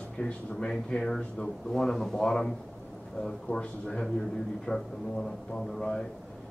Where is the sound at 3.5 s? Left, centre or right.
Centre.